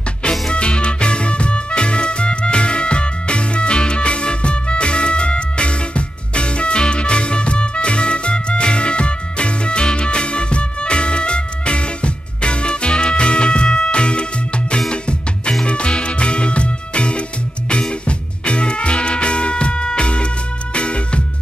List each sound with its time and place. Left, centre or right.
0.2 s music: left